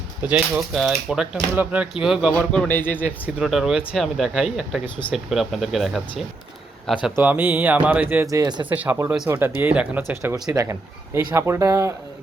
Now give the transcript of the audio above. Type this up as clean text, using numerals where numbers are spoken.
তো যাই হোক, প্রোডাক্টটা হলো আপনারা কীভাবে ব্যবহার করবেন, এই যে যে ছিদ্রটা রয়েছে আমি দেখাই, একটা কিছু সেট করে আপনাদেরকে দেখাচ্ছি। আচ্ছা, তো আমি আমার এই যে যে এসএসের সাপল রয়েছে ওটা দিয়েই দেখানোর চেষ্টা করছি। দেখেন এই সাপলটা।